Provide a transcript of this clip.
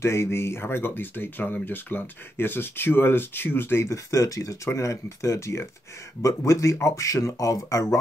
Have I got these dates now? Let me just glance. Yes, as early as Tuesday the 30th, the 29th and 30th, but with the option of